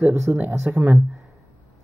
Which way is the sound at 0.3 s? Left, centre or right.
Right.